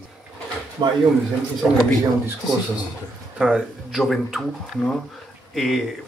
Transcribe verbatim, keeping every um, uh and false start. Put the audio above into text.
Ma io mi, sem- mi sembra che ci sia un discorso sì, sì, sì. tra gioventù, no? E